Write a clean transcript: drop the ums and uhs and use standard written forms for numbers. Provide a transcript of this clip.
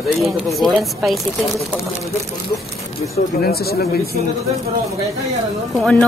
Ayan, sweet and spicy. Ito yung gusto ko. Binansa sila 25. Kung ano.